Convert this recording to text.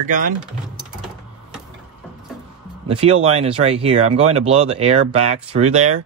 Gun. The fuel line is right here. I'm going to blow the air back through there.